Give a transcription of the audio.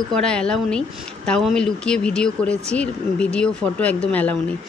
করা অ্যালাউ নেই, তাও আমি লুকিয়ে ভিডিও করেছি, ভিডিও ফটো একদম অ্যালাউ নেই।